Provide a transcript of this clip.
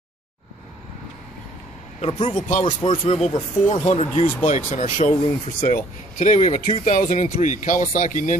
At Approval Powersports, we have over 400 used bikes in our showroom for sale. Today we have a 2003 Kawasaki Ninja.